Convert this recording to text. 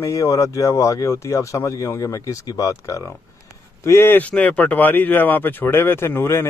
में ये औरत जो है वो आगे होती है। आप समझ गए होंगे मैं किसकी बात कर रहा हूँ। तो ये इसने पटवारी जो है वहाँ पे छोड़े हुए थे नूरे ने।